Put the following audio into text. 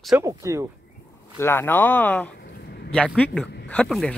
Sớm một chiều là nó giải quyết được hết vấn đề.